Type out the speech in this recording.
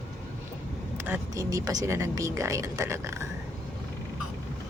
At hindi pa sila nagbigayan talaga.